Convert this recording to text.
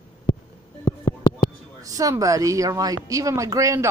Somebody, or even my granddaughter.